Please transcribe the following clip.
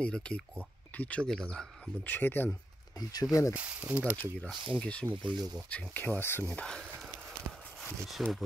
이렇게 있고 뒤쪽에다가 한번 최대한 이 주변에 응달 쪽이라 옮겨 심어 보려고 지금 캐왔습니다. 한번 심어.